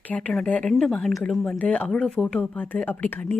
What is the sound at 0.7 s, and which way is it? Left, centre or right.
Speech, centre.